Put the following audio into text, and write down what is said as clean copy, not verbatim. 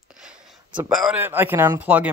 That's about it. I can unplug him.